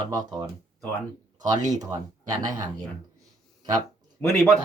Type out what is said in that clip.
อนบ่ถอน ถอน ถอนรี่ถอนย่านนายห่างเห็นครับ มื้อนี้บ่